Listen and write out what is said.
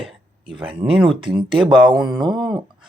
ఇవన్నీ నువ్వు తింటే బాగుండు.